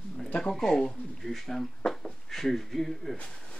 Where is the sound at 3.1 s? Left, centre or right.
Left.